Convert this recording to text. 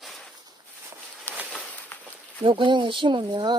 요 구멍에 심으면.